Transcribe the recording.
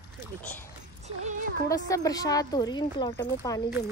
देखिए थोड़ा सा बरसात हो रही है, इन प्लॉटों में पानी जम।